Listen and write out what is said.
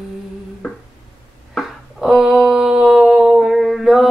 Oh no.